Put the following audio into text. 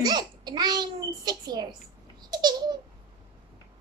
It. And I'm 6 years.